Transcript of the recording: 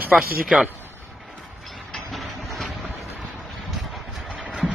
As fast as you can.